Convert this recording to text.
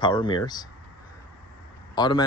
Power mirrors, automatic.